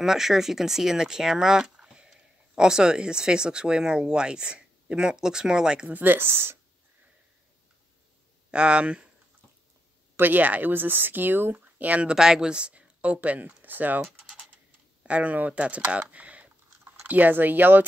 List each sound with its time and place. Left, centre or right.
0.0 s speech: centre
5.9 s speech: right
6.1 s speech: right
8.5 s speech: right
10.1 s speech: right
11.6 s speech: right
12.1 s speech: centre; by 14.0 s right
15.0 s speech: right